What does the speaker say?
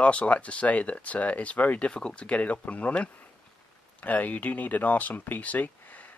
Also like to say that it's very difficult to get it up and running. You do need an awesome PC.